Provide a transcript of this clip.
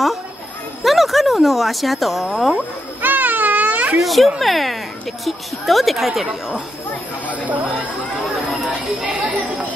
何のカヌーの足跡？ Human って人って書いてるよ。